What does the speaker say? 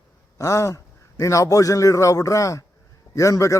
ಹಾಂ, ನೀನು opposition leader ಆಗ್ಬಿಟ್ರೆ ಏನು ಬೇಕಾದ್ರೆ.